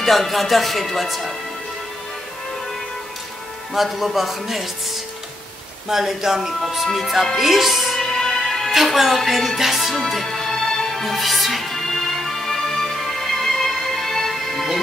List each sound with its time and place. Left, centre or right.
0.0 s speech: centre
3.7 s speech: centre
5.9 s speech: centre
6.6 s speech: centre
7.9 s music: centre
8.7 s speech: centre
9.6 s music: centre
11.1 s music: centre